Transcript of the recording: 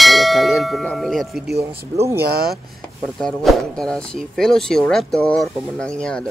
Kalau kalian pernah melihat video yang sebelumnya, pertarungan antara si Velociraptor, pemenangnya